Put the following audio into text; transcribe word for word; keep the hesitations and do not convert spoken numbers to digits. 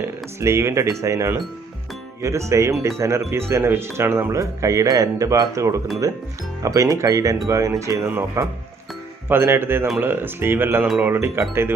സ്ലീവിന്റെ ഡിസൈനാണ്. ഈ ഒരു same designer piece തന്നെ വെച്ചിട്ടാണ് നമ്മൾ കൈയുടെ എൻഡ് ഭാഗത്ത് കൊടുക്കുന്നത്. അപ്പോൾ ഇനി കൈയുടെ എൻഡ് ഭാഗം എങ്ങനെ ചെയ്യുന്നത് നോക്കാം. അപ്പോൾ അതിനായിട്ട് നമ്മൾ സ്ലീവെല്ലാം നമ്മൾ ഓൾറെഡി കട്ട് ചെയ്ത്.